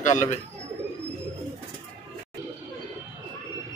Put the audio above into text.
کر لوے۔